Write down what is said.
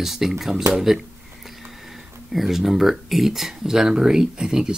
This thing comes out of it. There's number 8. Is that number 8? I think it's.